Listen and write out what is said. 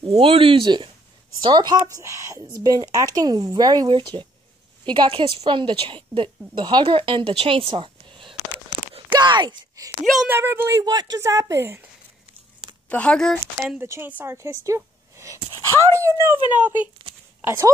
What is it? Starpop has been acting very weird today. He got kissed from the hugger and the chainsaw. Guys, you'll never believe what just happened. The hugger and the chainsaw kissed you? How do you know, Vanellope? I told